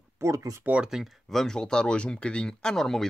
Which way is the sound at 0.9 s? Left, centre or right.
Centre.